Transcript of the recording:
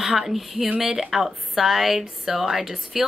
Hot and humid outside, so I just feel